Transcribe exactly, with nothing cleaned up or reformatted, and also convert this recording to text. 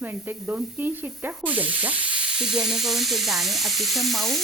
मिनटे दोन तीन शिट्ट्या होऊ द्यायच्या की जेणेकरून ते दाणे अतिशय मऊ.